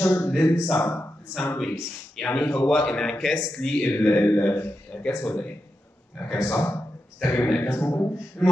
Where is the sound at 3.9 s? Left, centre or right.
Left.